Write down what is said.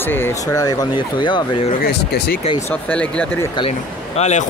Sí, eso era de cuando yo estudiaba, pero yo creo que sí, que hay isósceles, equilátero y escaleno. Vale.